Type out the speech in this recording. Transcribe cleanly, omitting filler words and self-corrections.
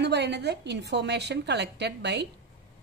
എന്ന് പറയുന്നത് information collected by.